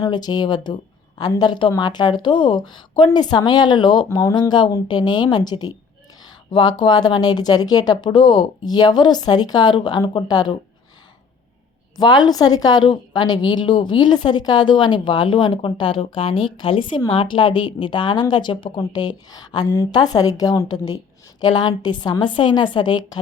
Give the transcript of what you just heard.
చేయవద్దు. అందరితో మాట్లాడుతూ కొన్ని సమయాలలో మౌనంగా ఉంటేనే మంచిది. వాగ్వాదం అనేది జరిగేటప్పుడు ఎవరు సరికారు అనుకుంటారు, వాళ్ళు సరికారు అని వీళ్ళు, వీళ్ళు సరికాదు అని వాళ్ళు అనుకుంటారు. కానీ కలిసి మాట్లాడి నిదానంగా చెప్పుకుంటే అంతా సరిగ్గా ఉంటుంది. ఎలాంటి సమస్య అయినా సరే.